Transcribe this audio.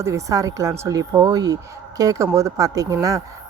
விசாரிக்கலான்னு சொல்லி போய் கேட்கும்போது பார்த்தீங்கன்னா,